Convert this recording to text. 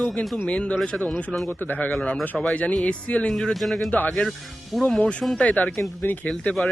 কিন্তু মেন দলের সাথে অনুশীলন করতে দেখা গেল না। আমরা সবাই জানি ACL ইনজুরির জন্য কিন্তু আগের পুরো মরশুমটাই তার কিন্তু তিনি খেলতে পারেন।